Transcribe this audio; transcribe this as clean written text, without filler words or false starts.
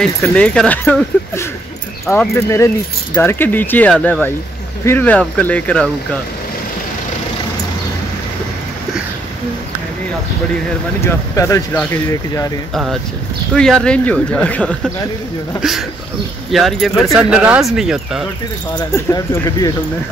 इनको लेकर आया हूँ, आपने मेरे घर के नीचे आना है भाई, फिर मैं आपको लेकर आऊँगा। नहीं, आपकी बड़ी मेहरबानी जो आप पैदल चला के लेके जा रहे हैं। अच्छा तो यार रेंज हो जाएगा। मैं नहीं रेंज होना। यार ये मेरे साथ नाराज नहीं होता। रोटी तो खा रहा है, तो गड्डी है तुमने।